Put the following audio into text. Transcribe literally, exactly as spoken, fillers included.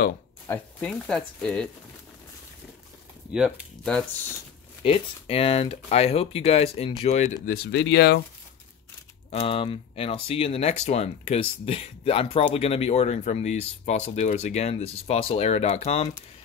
Oh, I think that's it. Yep, that's it. And I hope you guys enjoyed this video. Um, and I'll see you in the next one, because I'm probably gonna be ordering from these fossil dealers again. This is fossil era dot com.